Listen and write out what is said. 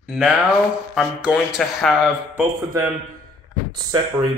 Now I'm going to have both of them separated.